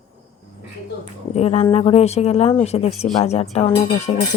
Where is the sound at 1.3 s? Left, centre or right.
Left.